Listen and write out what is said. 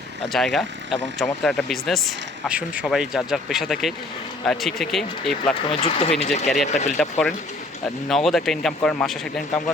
জায়গা এবং চমৎকার একটা বিজনেস। আসুন সবাই যার যার পেশা থেকে ঠিক রেখে এই প্ল্যাটফর্মে যুক্ত হয়ে নিজের ক্যারিয়ারটা বিল্ড আপ করেন, নগদ একটা ইনকাম করেন, মাসে একটা ইনকাম করেন।